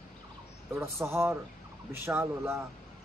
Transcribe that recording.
एउटा सहर विशाल होला।